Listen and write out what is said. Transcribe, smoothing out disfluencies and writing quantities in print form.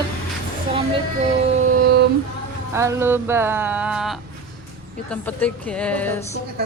Assalamualaikum. Halo, Mbak. Kita tempatnya, guys.